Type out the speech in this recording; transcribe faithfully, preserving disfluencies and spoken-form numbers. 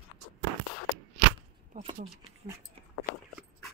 পাথর।